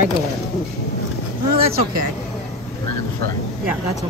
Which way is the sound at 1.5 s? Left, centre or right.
Centre.